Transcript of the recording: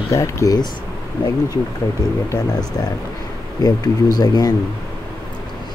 That case, magnitude criteria tell us that we have to use again.